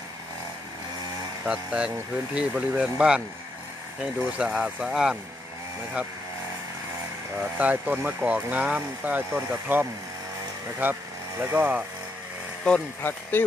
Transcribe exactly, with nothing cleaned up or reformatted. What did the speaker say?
ตัดแต่งพื้นที่บริเวณบ้าน ให้ดูสะอาดสะอ้านนะครับ ใต้ต้นมะกอกน้ำใต้ต้นกระท่อม นะครับแล้วก็ ต้นผักติ้ว